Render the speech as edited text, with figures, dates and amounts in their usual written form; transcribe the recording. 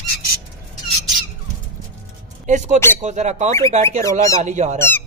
इसको देखो जरा कहाँ पे बैठ के रोला डाली जा रहा है।